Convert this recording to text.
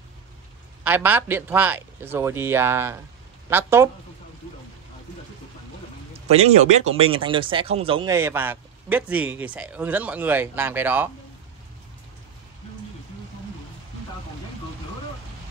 iPad, điện thoại, rồi thì laptop. Với những hiểu biết của mình, Thành Lực sẽ không giấu nghề và biết gì thì sẽ hướng dẫn mọi người làm cái đó.